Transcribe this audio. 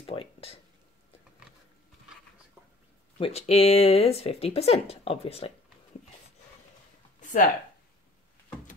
Point, which is 50%, obviously. Yes. So,